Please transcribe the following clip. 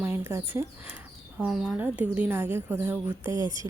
মায়ের কাছে। বাবা মারা দুদিন আগে কোথাও ঘুরতে গেছিল।